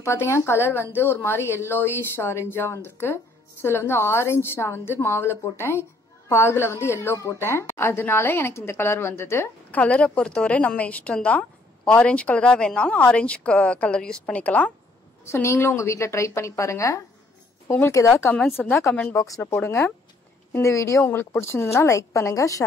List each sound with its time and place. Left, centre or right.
0.0 s a woman's voice: left
9.7 s a woman's voice: centre
15.2 s a woman's voice: left
18.6 s speech: centre
19.1 s speech: left
19.4 s speech: left
20.5 s a woman's voice: left